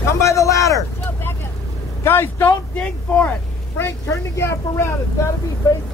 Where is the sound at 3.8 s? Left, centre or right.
Left.